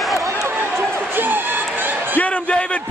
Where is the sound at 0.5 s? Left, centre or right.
Right.